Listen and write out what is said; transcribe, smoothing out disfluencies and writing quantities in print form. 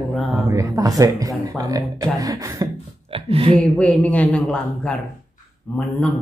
Ora. Oh, nggih, tasik. Langgar pamujan. Dhewe ning nang langgar meneng.